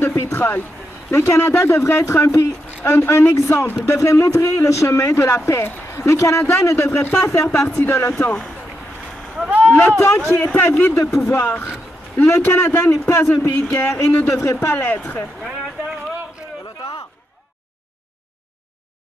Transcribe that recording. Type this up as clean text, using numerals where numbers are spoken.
De pétrole. Le Canada devrait être un exemple, devrait montrer le chemin de la paix. Le Canada ne devrait pas faire partie de l'OTAN. L'OTAN qui est avide de pouvoir. Le Canada n'est pas un pays de guerre et ne devrait pas l'être.